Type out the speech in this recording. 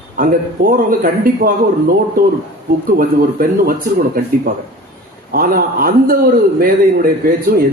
அங்க போறவங்க கண்டிப்பாக ஒரு நோட்டு, ஒரு புக்கு வச்சு, ஒரு பெண்ணு வச்சிருக்கணும் கண்டிப்பாக. ஆனா அந்த ஒரு மேதையினுடைய பேச்சும்.